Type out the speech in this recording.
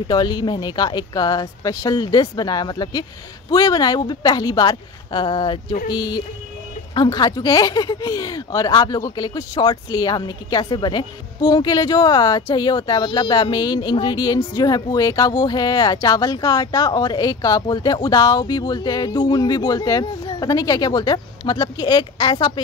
भिटौली महीने का एक स्पेशल डिश बनाया, मतलब कि पुए बनाए, वो भी पहली बार, जो कि हम खा चुके हैं। और आप लोगों के लिए कुछ शॉर्ट्स लिए हमने कि कैसे बने। पुओं के लिए जो चाहिए होता है, मतलब मेन इंग्रेडिएंट्स जो है पुए का, वो है चावल का आटा और एक बोलते हैं उदाव भी बोलते हैं, दून भी बोलते हैं, पता नहीं क्या क्या बोलते हैं। मतलब कि एक ऐसा।